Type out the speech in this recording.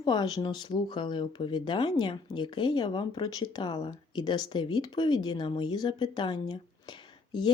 Уважно слухали оповідання, яке я вам прочитала, і дасте відповіді на мої запитання.